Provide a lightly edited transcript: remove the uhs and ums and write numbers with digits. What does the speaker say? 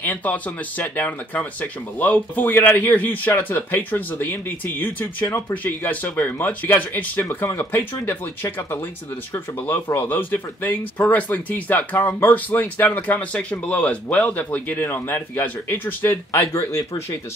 and thoughts on this set down in the comment section below. Before we get out of here, huge shout out to the patrons of the MDT YouTube channel. Appreciate you guys so very much. If you guys are interested in becoming a patron, definitely check out the links in the description below for all those different things. ProWrestlingTees.com, merch links down in the comment section below as well. Definitely get in on that if you guys are interested. I'd greatly appreciate the